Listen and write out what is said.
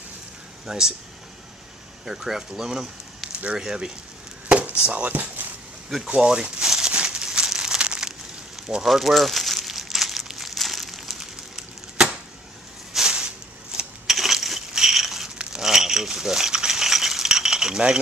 Nice aircraft aluminum, very heavy, solid, good quality. More hardware. Those are the